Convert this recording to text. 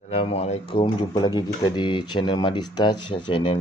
Assalamualaikum, jumpa lagi kita di channel Madis Touch, channel.